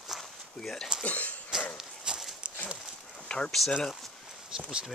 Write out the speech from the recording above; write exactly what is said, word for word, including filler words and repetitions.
We got tarp set up. Supposed to be.